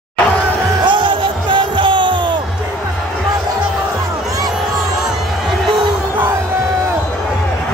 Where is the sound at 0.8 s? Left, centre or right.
Right.